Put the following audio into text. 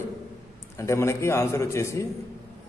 అంటే మనకి ఆన్సర్ వచ్చేసి.